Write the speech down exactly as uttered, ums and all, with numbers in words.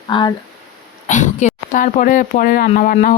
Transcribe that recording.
আর তারপরে পরে রান্নাবান্না।